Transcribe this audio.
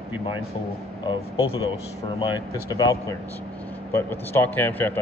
Be mindful of both of those for my piston valve clearance. But with the stock camshaft,